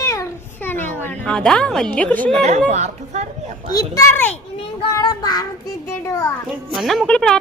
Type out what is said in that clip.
അതാ വലിയ കൃഷ്ണനായിരുന്നു. അന്നാ മക്കള്.